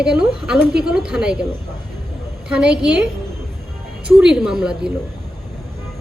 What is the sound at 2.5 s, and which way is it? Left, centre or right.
Speech, centre.